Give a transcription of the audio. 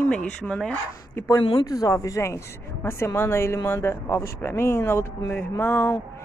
mesmo, né? E põe muitos ovos, gente. Uma semana ele manda ovos pra mim, na outra pro meu irmão.